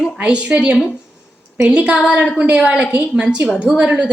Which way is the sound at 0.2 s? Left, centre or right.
Right.